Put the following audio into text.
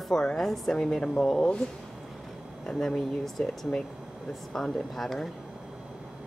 For us, and we made a mold, and then we used it to make this fondant pattern.